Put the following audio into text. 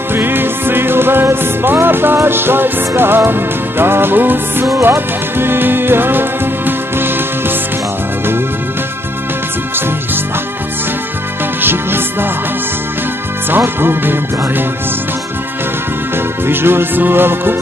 Trīs silves pārtāšai skan, tā mūsu Latvija. Izkvēlo dzirkstīs nakts, šiklas dārs, caur krūmiem gaists. Bižo zolu.